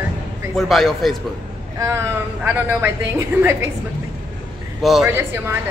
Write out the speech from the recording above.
What about your Facebook? I don't know my thing, my Facebook thing. Well, or just Yomanda.